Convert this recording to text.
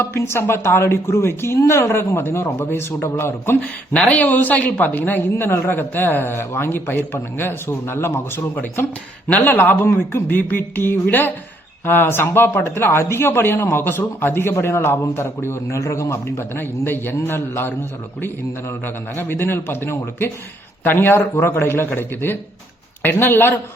பின் சம்பா தாளடி குருவைக்கு இந்த நெல் ரகம் பார்த்தீங்கன்னா ரொம்பவே சூட்டபுளாக இருக்கும். நிறைய விவசாயிகள் பார்த்தீங்கன்னா இந்த நெல் ரகத்தை வாங்கி பயிர் பண்ணுங்க. ஸோ நல்ல மகசூலும் கிடைக்கும், நல்ல லாபமும் மிக்கும். பிபிடி விட சம்பா பட்டத்தில் அதிகப்படியான மகசூலும் அதிகப்படியான லாபம் தரக்கூடிய ஒரு நெல் ரகம் அப்படின்னு பார்த்தீங்கன்னா இந்த NLRன்னு சொல்லக்கூடிய இந்த நெல் ரகம் தாங்க. விதை நெல் பார்த்தீங்கன்னா உங்களுக்கு தனியார் உரக்கடைகளை கிடைக்குது. NLR.